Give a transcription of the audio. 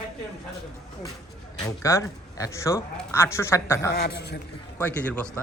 Anchor 860 টাকা। কয় কেজির বস্তা?